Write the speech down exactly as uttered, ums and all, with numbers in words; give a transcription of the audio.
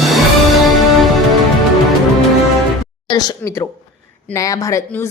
દર્શક મિત્રો, નયા ભારત ન્યૂઝ.